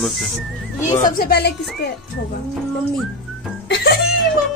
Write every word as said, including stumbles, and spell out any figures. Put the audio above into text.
ये सबसे पहले किस पे होगा? मम्मी।